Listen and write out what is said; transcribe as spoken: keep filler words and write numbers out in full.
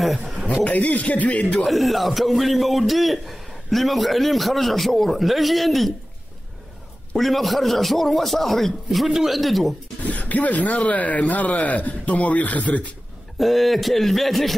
ما بقيتيش كتبيع الدواء؟ لا، كنقول لي ما ودي اللي ما اللي مخرج عشور لا يجي عندي، واللي ما مخرج عشور هو صاحبي، شو الدواء عندي دواء. كيفاش نهار نهار الطوموبيل خسرت؟ آه كان ال batterie.